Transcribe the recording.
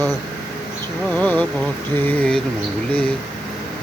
বটের মূলে।